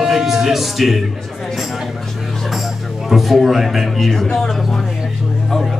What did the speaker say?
Existed before I met you.